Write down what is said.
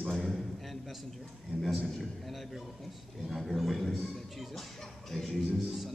Slave and messenger. And messenger. And I bear witness. And I bear witness that Jesus, that Jesus, Son